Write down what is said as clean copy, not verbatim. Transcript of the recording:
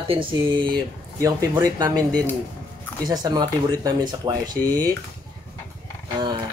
Natin si yung favorite namin din, isa sa mga favorite namin sa choir, si